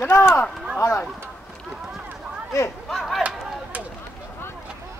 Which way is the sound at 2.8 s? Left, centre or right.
Centre.